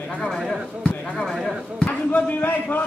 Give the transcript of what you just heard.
काका भाइ।